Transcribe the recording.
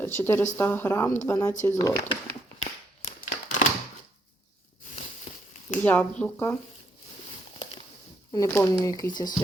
400 грам, 12 злотих. Яблука. Не пам'ятаю, який це.